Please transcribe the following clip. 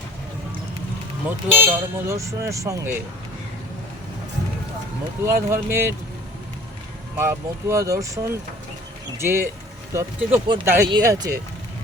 মতুয়া ধর্মদর্শনের সঙ্গে। মতুয়া ধর্মের বা মতুয়া দর্শন যে তত্ত্বের ওপর দাঁড়িয়ে আছে,